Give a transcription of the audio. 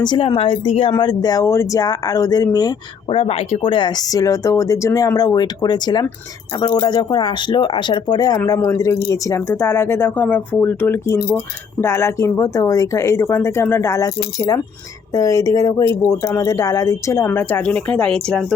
ছিলাম। আর এদিকে আমার দেওর যা আর ওদের মেয়ে, ওরা বাইকে করে আসছিলো, তো ওদের জন্যই আমরা ওয়েট করেছিলাম। তারপর ওরা যখন আসলো, আসার পরে আমরা মন্দিরে গিয়েছিলাম। তো তার আগে দেখো আমরা ফুল টুল কিনবো, ডালা কিনবো। তো এই দোকান থেকে আমরা ডালা কিনছিলাম। তো এইদিকে দেখো এই বউটা আমাদের ডালা দিচ্ছিলো, আমরা চারজন এখানে দাঁড়িয়েছিলাম। তো।